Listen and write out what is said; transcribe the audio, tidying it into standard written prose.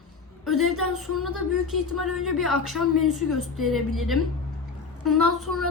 Ödevden sonra da büyük ihtimal önce bir akşam menüsü gösterebilirim. Ondan sonra